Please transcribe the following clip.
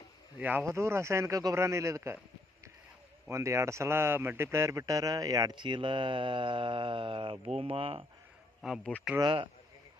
ಯಾವುದೂ ರಾಸಾಯನಿಕ ಗೊಬ್ಬರನೇ ಇಲ್ಲ ಇದಕ್ಕೆ. ಒಂದು ಎರಡು ಸಲ ಮಲ್ಟಿಪ್ಲೇಯರ್ ಬಿಟ್ಟಾರ, ಎರಡು ಚೀಲ ಬೂಮ ಬುಸ್ಟ್ರ.